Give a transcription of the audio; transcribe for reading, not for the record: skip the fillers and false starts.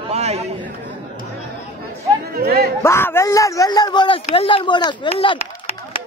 Well done, well done bonus, well done bonus, well done.